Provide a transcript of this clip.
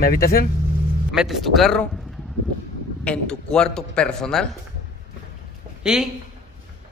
Mi habitación. Metes tu carro en tu cuarto personal y